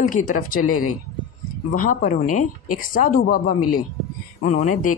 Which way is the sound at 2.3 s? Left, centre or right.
Left.